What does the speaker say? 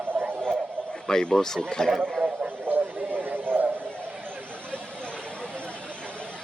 ไปบ่สุดนะครับ